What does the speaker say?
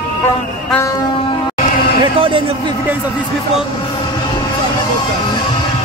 Record any evidence of these people.